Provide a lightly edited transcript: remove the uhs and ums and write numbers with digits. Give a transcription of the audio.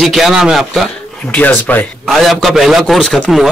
जी, क्या नाम है आपका? इम्तियाज भाई। आज आपका पहला कोर्स खत्म हुआ।